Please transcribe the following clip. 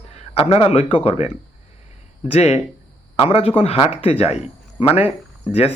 আপনারা লক্ষ্য করবেন যে আমরা যখন হাঁটতে যাই, মানে যে